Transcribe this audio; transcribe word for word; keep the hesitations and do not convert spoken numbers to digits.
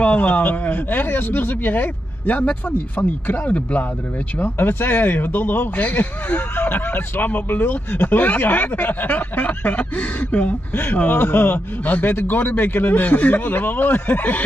Kwam, ouwe. Echt? Ja, sloeg ze op je reet? Ja, met van die, van die kruidenbladeren, weet je wel. En wat zei hij? Wat donder op, gek? Sla me op mijn lul. Hoe is die hard? Ja. Oh, had beter Gordon mee kunnen nemen. Die vond dat wel mooi.